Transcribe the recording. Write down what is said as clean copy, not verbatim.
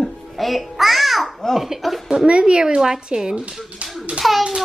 Ow! Oh. What movie are we watching?